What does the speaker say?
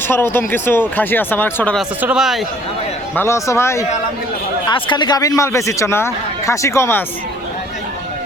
সর্বোত্তম কিছু খাসি আছে। আমার এক ছোট ভাই আছে। ছোট ভাই, ভালো আছো ভাই? আজ খালি গাভিন মাল বেচিচ্ছ না, খাসি কম আজ?